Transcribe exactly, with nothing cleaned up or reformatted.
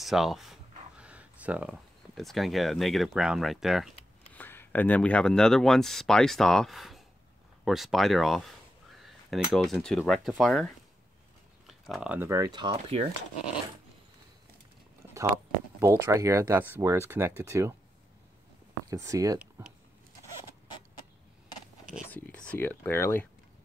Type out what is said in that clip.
Itself. So it's gonna get a negative ground right there. And then we have another one spiced off or spider off, and it goes into the rectifier uh, on the very top here. Top bolt right here, that's where it's connected to. You can see it. Let's see if you can see it barely.